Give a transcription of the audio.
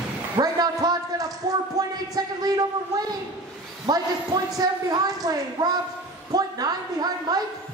Right now, Todd's got a 4.8 second lead over Wayne. Mike is 0.7 behind Wayne. Rob's 0.9 behind Mike.